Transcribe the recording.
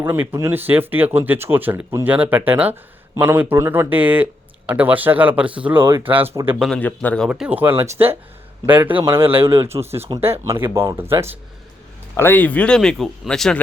కూడా మీ పుంజుని సేఫ్టీగా కొని తెచ్చుకోవచ్చండి. పుంజైనా పెట్టైనా మనం ఇప్పుడు ఉన్నటువంటి అంటే వర్షాకాల పరిస్థితుల్లో ఈ ట్రాన్స్పోర్ట్ ఇబ్బంది అని చెప్తున్నారు కాబట్టి ఒకవేళ నచ్చితే డైరెక్ట్గా మనమే లైవ్లో చూసి తీసుకుంటే మనకి బాగుంటుంది ఫ్రెండ్స్. అలాగే ఈ వీడియో మీకు నచ్చినట్లయితే.